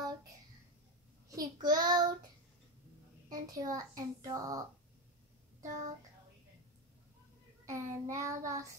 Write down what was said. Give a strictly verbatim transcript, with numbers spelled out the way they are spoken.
He grew into an adult dog, and now that's.